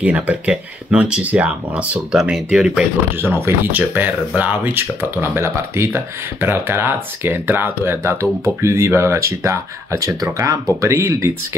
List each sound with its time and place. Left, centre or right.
0.0 s speech: right
2.1 s speech: centre
3.2 s speech: right